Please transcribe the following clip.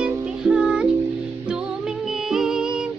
Maintindihan. Tumingin.